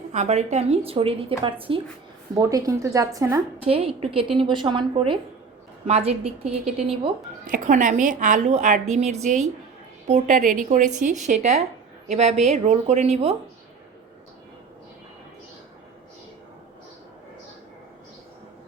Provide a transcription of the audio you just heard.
আবার এটা আমি ছড়িয়ে দিতে পারছি, বোটে কিন্তু যাচ্ছে না। সে একটু কেটে নিব সমান করে, মাঝের দিক থেকে কেটে নিব। এখন আমি আলু আর ডিমের যেই পুরটা রেডি করেছি সেটা এভাবে রোল করে নিব।